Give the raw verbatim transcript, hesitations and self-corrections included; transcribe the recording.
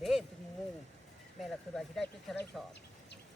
เด้เป็นหมู่แม่ละคือว่าสิได้เป็นเท่าไรสอบ.